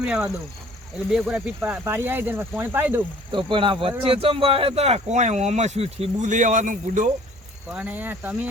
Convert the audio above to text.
રહેવા દઉં, એટલે બે કોરા પીઠ પારી આવી દે ને પછી પાણી પાઈ દઉં. તો પણ આ વચ્ચે ચમ વાયા તા? કોઈ ઓમાં શું ઠીબુ લેવાનું બુડો? પણ એ તમે.